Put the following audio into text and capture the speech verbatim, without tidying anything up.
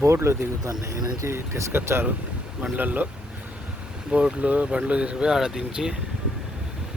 బోట్లు దిగుతున్నాయి. ఈ నుంచి తీసుకొచ్చారు బండ్లల్లో. బోట్లు బండ్లు తీసుకుపోయి ఆడ దించి.